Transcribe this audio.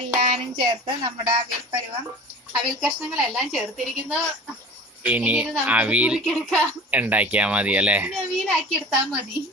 എല്ലാനും ചേർത്ത് നമ്മുടെ അവിയൽ പരുവം, അവിയൽ കഷ്ണങ്ങളെല്ലാം ചേർത്തിരിക്കുന്നു. ഇനി ഇത് നമുക്ക് അവിയൽ കുറുക്കിയെടുക്കാം. ഉണ്ടാക്കിയാ മതി അല്ലേ? ഇനി അവിയലാക്കി എടുത്താൽ മതി.